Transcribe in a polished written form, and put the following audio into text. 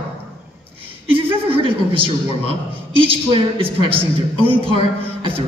If you've ever heard an orchestra warm up, each player is practicing their own part at their